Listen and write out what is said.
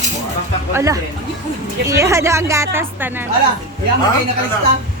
Ala. Iya daw ang gatas tanan. Ala, yan mo kayo nakalista.